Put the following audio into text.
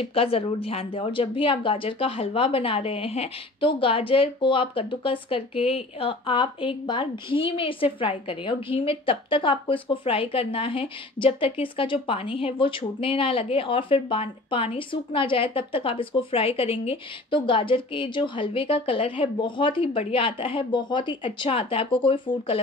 Tip का ज़रूर ध्यान दें। और जब भी आप गाजर का हलवा बना रहे हैं तो गाजर को आप कद्दूकस करके आप एक बार घी में इसे फ्राई करें और घी में तब तक आपको इसको फ्राई करना है जब तक कि इसका जो पानी है वो छूटने ना लगे और फिर पानी सूख ना जाए, तब तक आप इसको फ्राई करेंगे तो गाजर के जो हलवे का कलर है बहुत ही बढ़िया आता है, बहुत ही अच्छा आता है। आपको कोई फूड कलर।